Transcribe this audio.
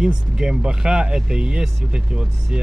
Dienst GmbH, это и есть вот эти вот все.